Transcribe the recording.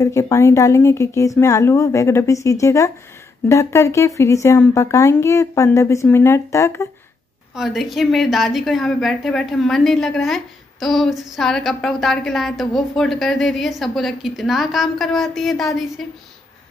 करके पानी डालेंगे क्योंकि इसमें आलू वगैरह भी सीझेगा। ढक करके फिर इसे हम पकाएंगे 15-20 मिनट तक। और देखिए मेरी दादी को यहाँ पे बैठे बैठे मन नहीं लग रहा है, तो सारा कपड़ा उतार के लाए तो वो फोल्ड कर दे रही है। सब बोला कितना काम करवाती है दादी से।